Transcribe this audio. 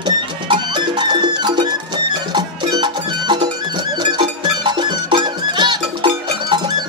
(no speech)